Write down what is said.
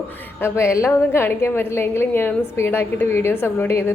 അപ്പോൾ എല്ലാം ഒന്നും കാണിക്കാൻ പറ്റില്ല, എങ്കിലും ഞാനൊന്ന് സ്പീഡാക്കിയിട്ട് വീഡിയോസ് അപ്ലോഡ് ചെയ്ത്.